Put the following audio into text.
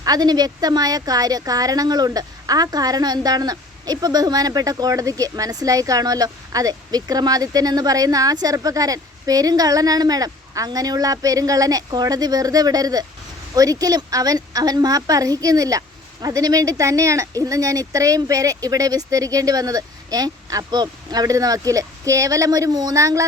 അതിന് വ്യക്തമായ കാരണങ്ങളുണ്ട്. ആ കാരണം എന്താണെന്ന് ഇപ്പൊ ബഹുമാനപ്പെട്ട കോടതിക്ക് മനസ്സിലായി കാണുമല്ലോ. അതെ, വിക്രമാദിത്യൻ എന്ന് പറയുന്ന ആ ചെറുപ്പക്കാരൻ പെരുങ്കള്ളനാണ് മാഡം. അങ്ങനെയുള്ള ആ പെരുങ്കള്ളനെ കോടതി വെറുതെ വിടരുത്. ഒരിക്കലും അവൻ മാപ്പ് അർഹിക്കുന്നില്ല. അതിനുവേണ്ടി തന്നെയാണ് ഇന്ന് ഞാൻ ഇത്രയും പേരെ ഇവിടെ വിസ്തരിക്കേണ്ടി വന്നത്. അപ്പോൾ അവിടെ ഇരുന്ന വക്കീല്, കേവലം ഒരു മൂന്നാം ക്ലാസ്.